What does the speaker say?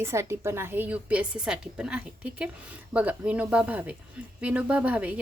साठी पण आहे, UPSCसाठी पण आहे. ठीक आहे. बघा, विनोबा भावे. विनोबा भावे.